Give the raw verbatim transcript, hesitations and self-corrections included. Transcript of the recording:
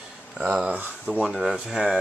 Uh, the one that I've had.